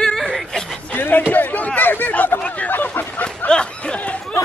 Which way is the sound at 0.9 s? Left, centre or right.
Left.